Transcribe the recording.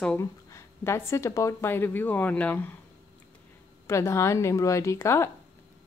So that's it about my review on Pradhan Embroidery ka.